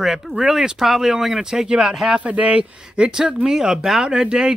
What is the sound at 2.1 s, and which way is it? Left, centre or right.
Speech, right.